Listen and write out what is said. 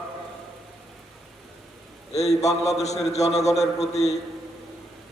এই বাংলাদেশের জনগণের প্রতি।